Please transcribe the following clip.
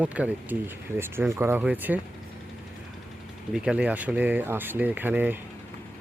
চমৎকার একটি রেস্টুরেন্ট করা হয়েছে। বিকালে আসলে এখানে।